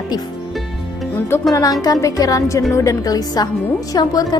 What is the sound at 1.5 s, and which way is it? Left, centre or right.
A woman's voice, left.